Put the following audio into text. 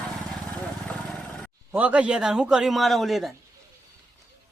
હો કે છે તાન, શું કર્યું મારા ઓલે તાન?